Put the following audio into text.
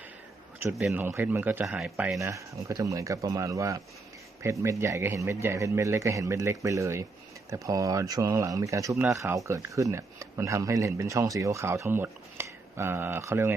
จุดเด่นของเพชรมันก็จะหายไปนะ มันก็จะเหมือนกับประมาณว่า เพชรเม็ดใหญ่ก็เห็นเม็ดใหญ่เพชรเม็ดเล็กก็เห็นเม็ดเล็กไปเลย แต่พอช่วงหลังๆมีการชุบหน้าขาวเกิดขึ้นเนี่ย มันทำให้เห็นเป็นช่องสีขาวๆทั้งหมด เขาเรียกไง